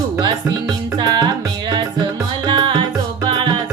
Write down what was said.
सुवासिनींचा मेळा जमला जो बाळा.